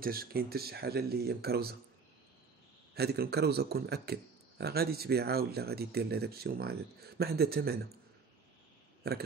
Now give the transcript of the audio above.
كينتج شي حاجة اللي هي مكروزه. هذيك المكروزه كون مأكد راه غادي تبيعها ولا غادي دير لها داكشي وما عندها حتى معنى. راك.